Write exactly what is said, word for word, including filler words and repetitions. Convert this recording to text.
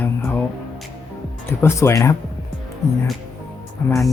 ของเขา ถือว่าสวยนะครับ นี่นะครับ ประมาณ